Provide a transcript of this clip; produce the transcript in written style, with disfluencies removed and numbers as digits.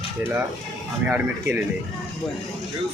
त्याला आम्ही ॲडमिट केलेले आहे. बरं.